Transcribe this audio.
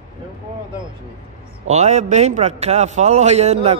Eu vou dar um jeito. Olha bem pra cá, fala olhando na